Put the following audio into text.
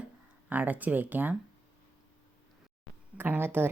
അടച്ച് വയ്ക്കാം. കണവത്തോരൻ.